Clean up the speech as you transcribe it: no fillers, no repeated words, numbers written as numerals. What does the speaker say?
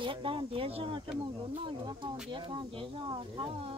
Đan đĩa do cho mình nó nó không đĩa đan đĩa do tháo.